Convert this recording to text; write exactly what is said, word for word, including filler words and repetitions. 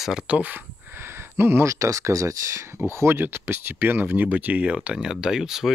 Сортов, ну, можно так сказать, уходит постепенно в небытие. Вот они отдают свой.